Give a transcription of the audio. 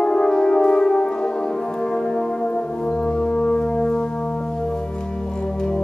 (no speech)